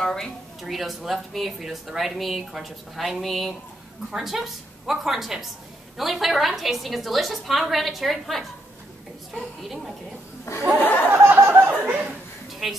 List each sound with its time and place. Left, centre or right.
0.0 s a woman's voice: centre
0.6 s speech: centre
9.6 s speech: centre
10.5 s speech: left
11.1 s a sound: right
11.8 s speech: right
12.4 s a sound: centre